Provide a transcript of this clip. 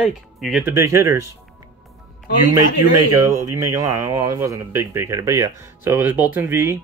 You get the big hitters. Oh, you make a lot. Well, it wasn't a big, big hitter, but yeah. So there's Boltund V.